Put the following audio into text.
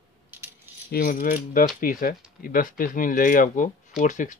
ये मतलब 10 पीस है, ये 10 पीस मिल जाएगी आपको 460।